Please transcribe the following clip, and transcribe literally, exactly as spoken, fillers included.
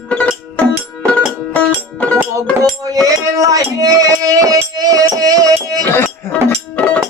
ও গো এলাহি।